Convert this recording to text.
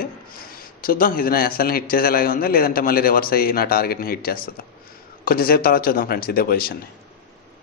చూద్దాం ఇది నా ఎస్ఎల్ని హిట్ చేసేలాగే ఉందా లేదంటే మళ్ళీ రివర్స్ అయ్యి నా టార్గెట్ని హిట్ చేస్తుందా. కొంచెంసేపు తర్వాత చూద్దాం ఫ్రెండ్స్ ఇదే పొజిషన్ని.